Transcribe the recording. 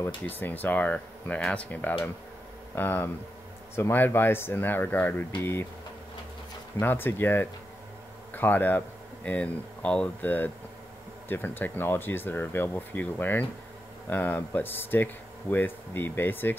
What these things are when they're asking about them. So my advice in that regard would be not to get caught up in all of the different technologies that are available for you to learn, but stick with the basics.